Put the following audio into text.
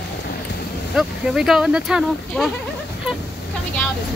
Oh, here we go in the tunnel. Well, Coming out is